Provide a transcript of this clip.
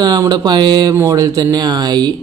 നമ്മുടെ പഴയ മോഡൽ തന്നെ ആയി.